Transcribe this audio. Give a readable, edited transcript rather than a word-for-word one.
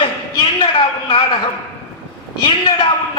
என்னடா உன் நாடகம், என்னடா உன்